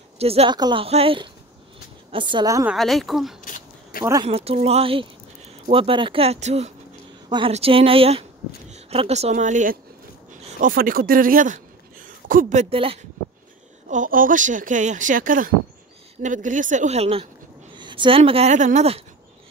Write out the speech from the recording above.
Jazaaka Allahu khayr. Assalaamu calaykum waraxmatullaahi wabarakaatu. Waxaan rajaynayaa ragga Soomaaliyeed oo fadhi ku-diriiryada ku bedela oo ooga sheekeeya sheekada nabadgelyo say u helnaa, sidaan magaaladanada.